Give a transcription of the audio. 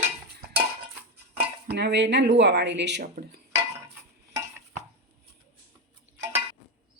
અને હવે એના લુવા વાળી લઈશું આપણે.